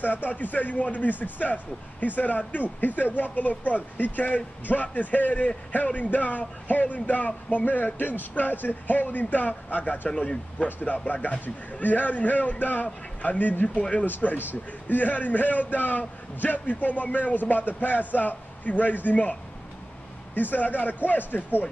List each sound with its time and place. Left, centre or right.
0.0 s a man's voice: left
7.6 s a man's voice: left
10.0 s speech: left
11.4 s a man's voice: left
14.0 s a man's voice: left
20.3 s a man's voice: left